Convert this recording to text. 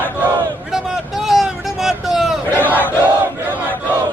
விடமாட்டோம், விடமாட்டோம்.